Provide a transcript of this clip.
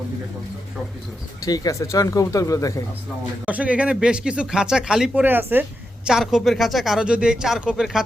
সব কিছু আছে। ঠিক আছে, চয়ন কবুতরগুলো দেখাই। আসসালামু আলাইকুম। দর্শক, এখানে বেশ কিছু খাঁচা খালি পড়ে আছে, চার খোপের খাঁচা। কারো যদি এই চার খোপের খাঁচা